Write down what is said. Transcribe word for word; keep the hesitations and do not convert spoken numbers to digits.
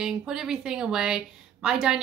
Put everything away. My dining